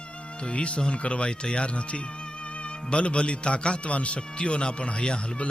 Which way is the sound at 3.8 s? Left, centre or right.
Left.